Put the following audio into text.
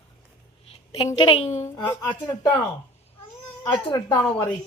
അച്ഛനിട്ടാണോ? അച്ഛനിട്ടാണോ പറയും.